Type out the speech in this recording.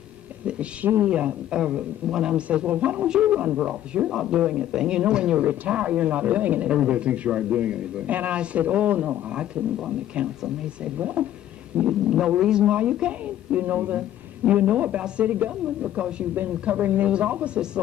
One of them says, well, why don't you run for office? You're not doing anything. You know, when you retire, you're not doing anything. Everybody thinks you aren't doing anything. And I said, oh, no, I couldn't go on the council. And they said, well, no reason why you can't. You know about city government because you've been covering those offices so